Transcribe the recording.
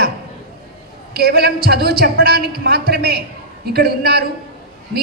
కేవలం చదువు చెప్పడానికి మాత్రమే ఇక్కడ ఉన్నారు.